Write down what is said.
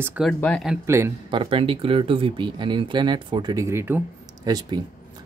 Is cut by an plane perpendicular to VP and inclined at 40 degree to HP.